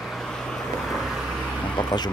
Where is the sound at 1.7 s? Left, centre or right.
Left.